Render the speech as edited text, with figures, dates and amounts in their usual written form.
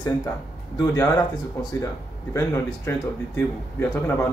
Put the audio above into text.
Center. Though there are other things to consider depending on the strength of the table. We are talking about.